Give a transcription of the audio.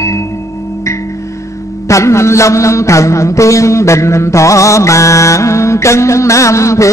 Thanh Long thần thiên đình thọ mạng, chân nam.